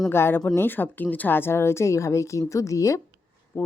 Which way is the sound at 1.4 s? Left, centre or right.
Left.